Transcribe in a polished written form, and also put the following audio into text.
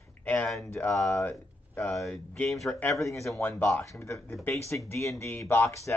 And games where everything is in one box. The basic D&D box set.